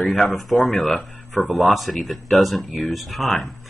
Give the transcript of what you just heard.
You have a formula for velocity that doesn't use time.